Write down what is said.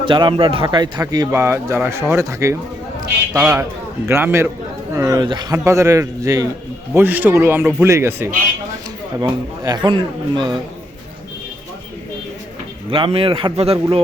যারা আমরা ঢাকায় থাকি বা যারা শহরে থাকি, তারা গ্রামের হাটবাজারের যেই বৈশিষ্ট্যগুলো আমরা ভুলে গেছি এবং এখন গ্রামের হাটবাজারগুলো।